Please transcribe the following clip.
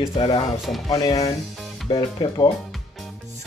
Side I have some onion, bell pepper,